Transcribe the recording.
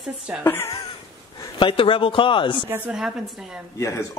System. Fight the rebel cause. Guess what happens to him? Yeah, his